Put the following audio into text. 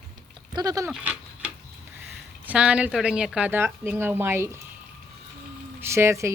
തിന്നോ. ചാനൽ തുടങ്ങിയ കഥ നിങ്ങളുമായി ഷെയർ.